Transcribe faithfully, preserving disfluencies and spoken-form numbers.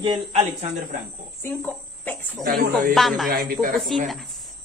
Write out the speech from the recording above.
Y el Alexander Franco. Cinco pesos. Cinco bambas, pupusitas.